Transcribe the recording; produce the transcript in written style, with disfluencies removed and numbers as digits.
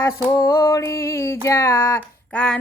છોડી જા. કાન.